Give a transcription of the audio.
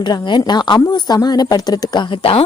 சொல்றாங்க, நான் அம்முவை சமாதானப்படுத்துறதுக்காகத்தான்.